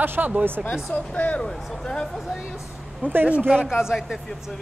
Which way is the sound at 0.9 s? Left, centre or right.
Left.